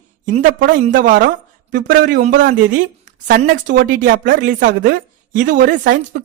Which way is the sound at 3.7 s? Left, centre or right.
Right.